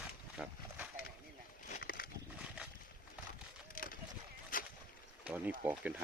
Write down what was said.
ครับ ตอนนี้ปอกจน